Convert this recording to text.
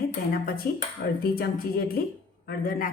તેના પછી અડધી ચમચી જેટલી હળદર નાખી.